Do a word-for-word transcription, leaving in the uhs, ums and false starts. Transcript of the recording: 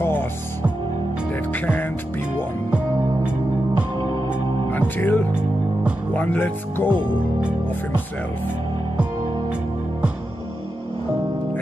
Cause that can't be won until one lets go of himself.